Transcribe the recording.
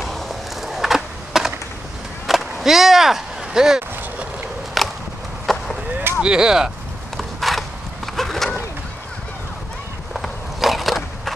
Yeah! Dude. Yeah.